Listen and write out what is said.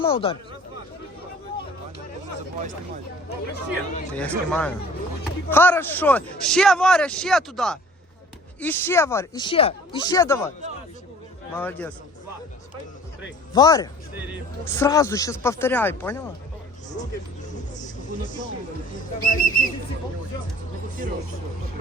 Удар. Я снимаю. Хорошо. Ще, Варя, ще туда. І ще, Варя, і ще давай. Молодец. Варя, сразу сейчас повторяй, поняла?